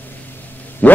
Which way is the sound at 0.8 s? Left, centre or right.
Left.